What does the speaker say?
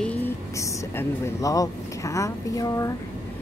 Steaks, and we love caviar.